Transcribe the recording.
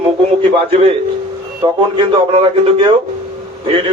মুখোমুখি বাজবে তখন কিন্তু আপনারা কিন্তু কেউ ভিডিও।